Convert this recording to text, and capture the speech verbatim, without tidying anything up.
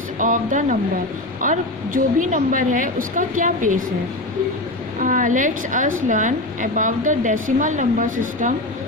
Of the number, और जो भी नंबर है उसका क्या बेस है। Let's us learn about the decimal number system.